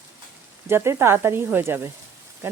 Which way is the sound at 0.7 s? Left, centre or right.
Centre.